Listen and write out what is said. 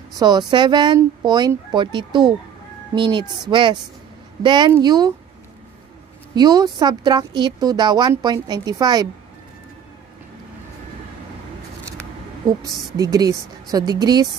So 7.42 minutes west. Then you subtract it to the 1.95. Oops, degrees. So degrees.